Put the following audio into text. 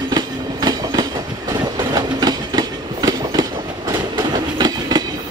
(no speech)